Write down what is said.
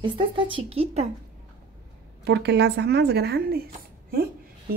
Esta está chiquita, porque las da más grandes, ¿eh? Y